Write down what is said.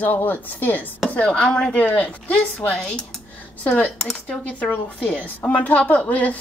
All its fizz. So I'm going to do it this way so that they still get their little fizz. I'm going to top it with